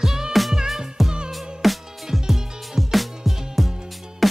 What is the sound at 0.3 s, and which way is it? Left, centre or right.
Music, centre.